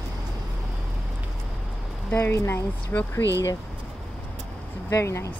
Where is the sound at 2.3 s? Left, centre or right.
Left.